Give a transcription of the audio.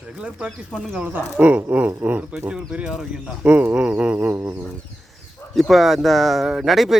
Regular practice பண்ணுங்க, அவ்வளோதான். ம் ம் ம் பயிற்சி ஒரு பெரிய ஆரோக்கியம் தான். ம் ம் ம் ம் ம். இப்போ இந்த நடைப்பயிற்சி.